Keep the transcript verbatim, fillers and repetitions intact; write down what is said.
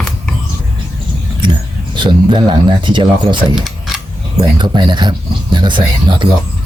นะส่วนด้านหลังนะที่จะล็อกเราใส่ แหวนเข้าไปนะครับ แล้วก็ใส่น็อตล็อก